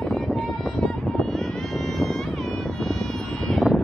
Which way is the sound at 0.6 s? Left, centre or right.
Centre.